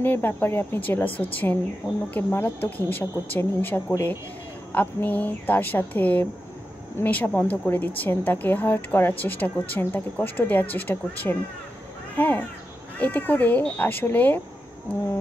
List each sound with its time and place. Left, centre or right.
0.0 s a woman's voice: left